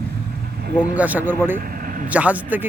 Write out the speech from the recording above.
গঙ্গাসাগর বলে জাহাজ থেকে।